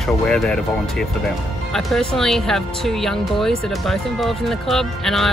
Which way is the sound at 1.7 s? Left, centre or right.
Centre.